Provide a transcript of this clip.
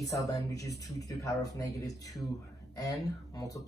A sub n, which is 2 to the power of negative 2n, multiplied.